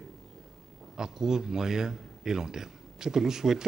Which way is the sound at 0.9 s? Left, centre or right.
Centre.